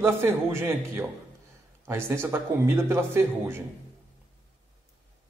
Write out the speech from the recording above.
Da ferrugem aqui, ó. A resistência está comida pela ferrugem.